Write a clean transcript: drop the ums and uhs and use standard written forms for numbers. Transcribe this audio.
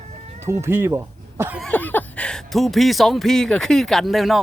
2P บ่ 2P 2P ก็คือกันเด้อน้อง